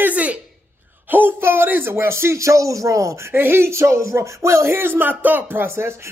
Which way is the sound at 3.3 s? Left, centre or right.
Right.